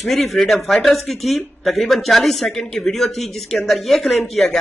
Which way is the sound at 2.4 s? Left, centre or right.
Centre.